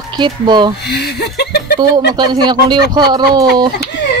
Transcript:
Cute bo. Tu, magkano siya akong liw ka ro.